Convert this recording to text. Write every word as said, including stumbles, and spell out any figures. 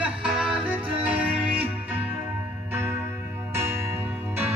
Holiday.